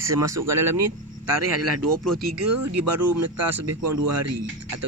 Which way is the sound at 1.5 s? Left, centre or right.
Right.